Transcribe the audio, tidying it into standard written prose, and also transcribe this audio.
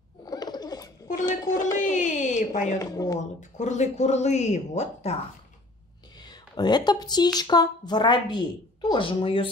Курлы-курлы, поет голубь. Курлы-курлы, вот так. Это птичка воробей. Тоже мы ее с